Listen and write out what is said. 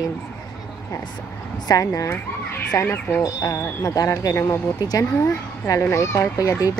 Yes. Sana po mag-aral kayo ng mabuti dyan ha. Lalo na ikaw, Kuya David.